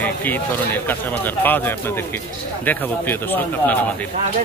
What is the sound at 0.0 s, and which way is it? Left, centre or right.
Speech, centre.